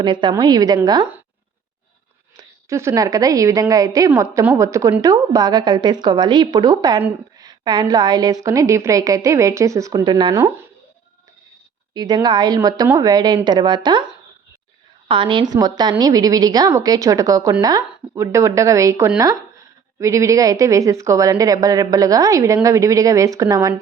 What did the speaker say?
చేసుకునేస్తాము. ఈ విధంగా చూస్తున్నారు కదా, ఈ విధంగా అయితే మొత్తము ఒత్తుకుంటూ బాగా కలిపేసుకోవాలి. ఇప్పుడు ప్యాన్లో ఆయిల్ వేసుకుని డీప్ ఫ్రైకి అయితే వేడి చేసేసుకుంటున్నాను. ఈ విధంగా ఆయిల్ మొత్తము వేడైన తర్వాత ఆనియన్స్ మొత్తాన్ని విడివిడిగా ఒకే చోట కాకుండా ఉడ్డ ఉడ్డగా వేయకుండా విడివిడిగా అయితే వేసేసుకోవాలండి. రెబ్బలు రెబ్బలుగా ఈ విధంగా విడివిడిగా వేసుకున్నామంటే.